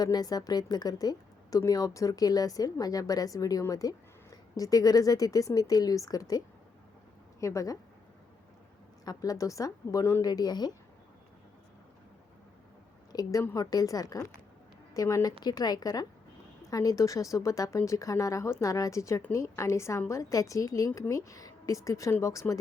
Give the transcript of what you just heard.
करण्याचा प्रयत्न करते. तुम्ही ऑब्झर्व केलं असेल माझ्या बऱ्याच व्हिडिओमध्ये, जिथे गरज आहे तिथेच मी तेल यूज करते. हे बघा, आपला डोसा बनवून रेडी आहे, एकदम हॉटेलसारखा. तेव्हा नक्की ट्राय करा. आणि डोशासोबत आपण जी खाणार आहोत नारळाची चटणी आणि सांबर, त्याची लिंक मी डिस्क्रिप्शन बॉक्समध्ये.